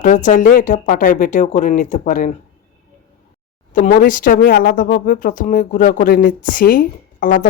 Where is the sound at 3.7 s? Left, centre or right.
Left.